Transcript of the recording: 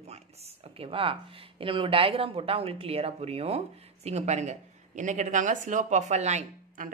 Points. ஓகேவா? இது நம்மளுக்கு டயக்ராம் போட்டால் உங்களுக்கு கிளியராக புரியும். இங்கே பாருங்கள், என்ன கேட்டிருக்காங்க? Slope of a line.